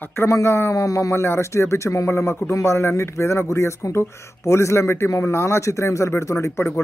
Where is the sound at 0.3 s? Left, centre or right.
Left.